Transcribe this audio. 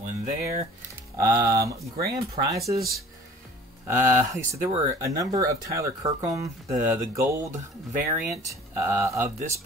One there. Grand prizes. Like I said, there were a number of Tyler Kirkham, the gold variant of this.